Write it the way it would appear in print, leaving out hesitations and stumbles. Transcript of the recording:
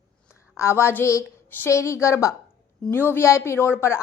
આવા જ એક શેરી ગરબા new VIP road પર.